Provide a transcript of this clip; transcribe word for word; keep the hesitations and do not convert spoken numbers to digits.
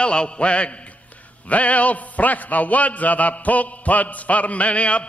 A Whig. They'll frich the woods of the poke puds for many a